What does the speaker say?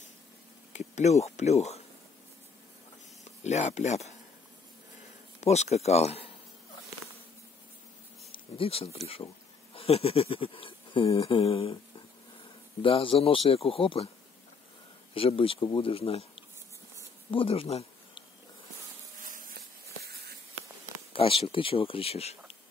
Плюх, плюх. Ляп, ляп. Поскакали. Діксон прийшов. Да, за носа як ухопи. Жабисько будеш знати. Будеш знати. Касю, ти чого кричиш?